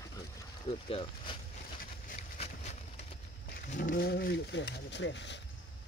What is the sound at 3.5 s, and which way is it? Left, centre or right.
Speech, left.